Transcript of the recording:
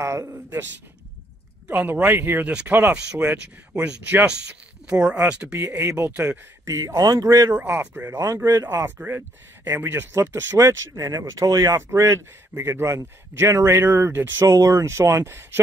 This on the right here, this cutoff switch was just for us to be able to be on grid or off grid, on grid, off grid. And we just flipped the switch and it was totally off grid. We could run generator, did solar and so on.